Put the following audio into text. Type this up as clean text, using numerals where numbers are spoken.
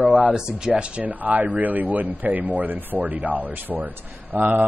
Throw out a suggestion, I really wouldn't pay more than $40 for it.